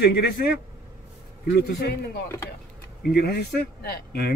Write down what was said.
연결했어요? 블루투스? 되어 있는 것 같아요. 연결하셨어요? 네. 네.